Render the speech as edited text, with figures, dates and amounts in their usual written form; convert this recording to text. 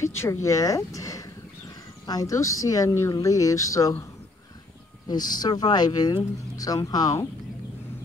Picture yet. I do see a new leaf, so it's surviving somehow.